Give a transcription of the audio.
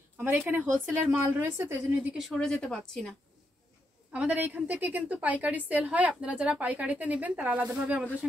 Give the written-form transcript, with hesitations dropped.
আমার এখানে হোলসেলের মাল রয়েছে, তো এই জন্য এদিকে সরে যেতে পারছি না। আমাদের এইখান থেকে কিন্তু পাইকারি সেল হয়। আপনারা যারা পাইকারিতে নেবেন তারা আলাদাভাবে আমাদের সঙ্গে।